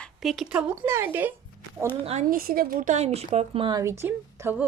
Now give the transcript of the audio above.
Peki tavuk nerede? Onun annesi de buradaymış bak Mavicim. Tavuk.